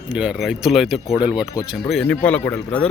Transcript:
ఇక్కడ రైతులు అయితే కోడలు పట్టుకొచ్చిండ్రు. ఎన్ని పాల కోడలు బ్రదర్?